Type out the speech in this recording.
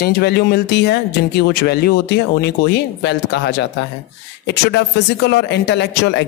Value मिलती है, जिनकी कुछ वैल्यू होती है, उन्हीं को ही वेल्थ कहा जाता है। It should have physical और इंटेलेक्चुअल।